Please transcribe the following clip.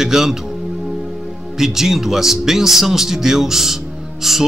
Chegando, pedindo as bênçãos de Deus.